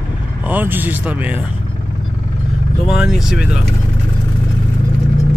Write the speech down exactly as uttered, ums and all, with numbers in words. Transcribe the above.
Oggi si sta bene, domani si vedrà.